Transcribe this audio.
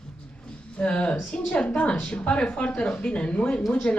Sincer, da, și pare foarte rău. Bine, nu.